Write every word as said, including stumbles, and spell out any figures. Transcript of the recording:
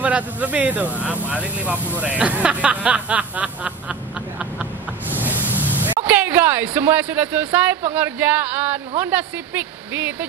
lima ratus lebih itu. Nah, paling lima puluh ribu. Oke guys, semuanya sudah selesai pengerjaan Honda Civic di.